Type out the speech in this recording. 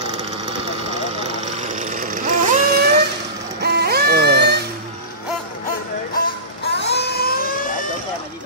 Để chỗ xe mày đi.